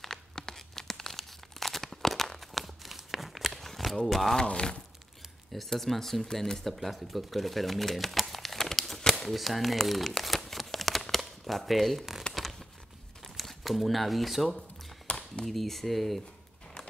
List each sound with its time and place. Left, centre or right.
0.0 s tearing: centre
4.4 s speech: centre
5.5 s speech: centre
12.4 s a sound: centre
13.4 s speech: centre
15.0 s a sound: centre
15.4 s speech: centre